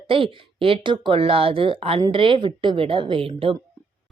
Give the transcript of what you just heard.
ஏற்றுக்கொள்ளாது அன்றே விட்டுவிட வேண்டும்.